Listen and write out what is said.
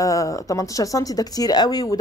18 سنتي ده كتير قوي، وده.